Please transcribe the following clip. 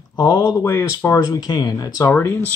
All the way as far as we can. It's already inserted.